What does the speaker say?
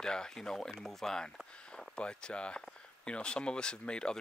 you know, and move on. But you know, some of us have made other